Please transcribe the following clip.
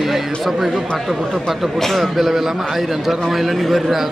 सबैको फाटोफुटो फाटोफुटो बेला बेलामा आइरहन्छ, रमाइलो नि गरिरहेको।